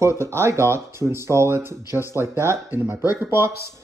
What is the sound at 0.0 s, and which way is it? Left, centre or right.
Speech, right.